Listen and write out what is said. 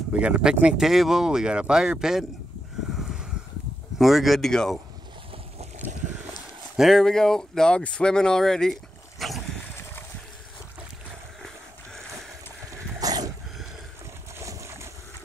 We got a picnic table, we got a fire pit. We're good to go. There we go. Dog's swimming already.